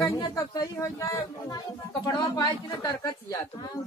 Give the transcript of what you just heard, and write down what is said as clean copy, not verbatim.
तब सही हो जाए, कपड़वा पाए के ना दरकत जात।